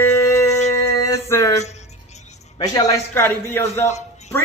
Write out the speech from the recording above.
Yes, sir. Make sure y'all like, subscribe these videos up.